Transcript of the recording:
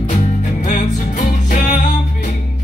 And that's a cool jumpy.